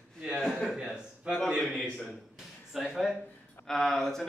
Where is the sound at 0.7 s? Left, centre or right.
Centre.